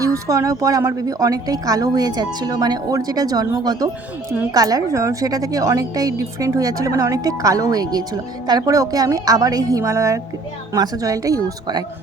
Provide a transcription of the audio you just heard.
Use করানোর পর আমার বেবি অনেকটাই কালো হয়ে যাচ্ছিলো, মানে ওর যেটা জন্মগত কালার সেটা থেকে অনেকটাই ডিফারেন্ট হয়ে যাচ্ছিলো, মানে অনেকটাই কালো হয়ে গিয়েছিলো। তারপরে ওকে আমি আবার এই হিমালয়ের মাসাজ অয়েলটা ইউজ করাই।